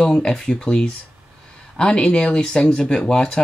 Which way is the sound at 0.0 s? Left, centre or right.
Centre.